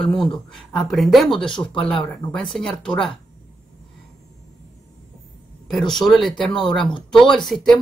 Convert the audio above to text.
El mundo. Aprendemos de sus palabras, nos va a enseñar Torah. Pero solo el Eterno adoramos. Todo el sistema.